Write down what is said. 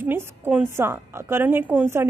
Means कोनसा, करण हे कोनसा.